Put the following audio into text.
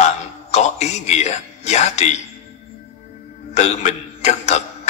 Bạn có ý nghĩa, giá trị. Tự mình chân thật.